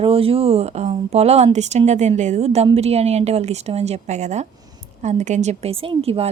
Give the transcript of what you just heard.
రోజు పులావ్ అంత ఇష్టంగా తినలేదు, దమ్ బిర్యానీ అంటే వాళ్ళకి ఇష్టం అని చెప్పా కదా, అందుకని చెప్పేసి ఇంక ఇవాళ.